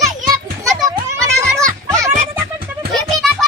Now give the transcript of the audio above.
એક નતો પડાવવાનો.